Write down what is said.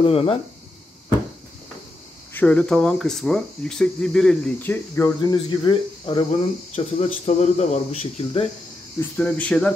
Hemen. Şöyle tavan kısmı. Yüksekliği 1.52. Gördüğünüz gibi arabanın çatıda çıtaları da var bu şekilde. Üstüne bir şeyler